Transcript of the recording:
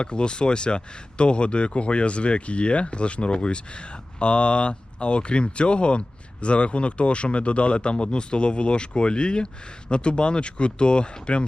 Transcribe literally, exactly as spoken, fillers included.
Лосося того, до якого я звик, є, зашнуровуюсь. А, а окрім цього, за рахунок того, що ми додали там одну столову ложку олії на ту баночку, то прям.